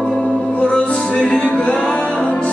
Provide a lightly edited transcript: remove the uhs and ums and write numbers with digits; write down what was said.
Разберегаться.